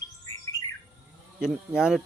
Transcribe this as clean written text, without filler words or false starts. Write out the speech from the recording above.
ഞാൻ.